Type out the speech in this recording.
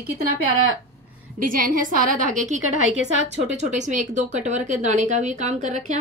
कितना प्यारा डिजाइन है, सारा धागे की कढ़ाई के साथ, छोटे छोटे इसमें एक दो कटवर्क के दाने का भी काम कर रखे हैं।